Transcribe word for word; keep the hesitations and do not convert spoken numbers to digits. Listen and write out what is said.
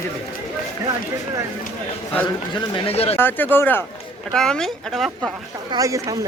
পিছনে ম্যানেজার হচ্ছে গৌরা, এটা আমি, এটা বাপ্পা, কাকা এই যে সামনে।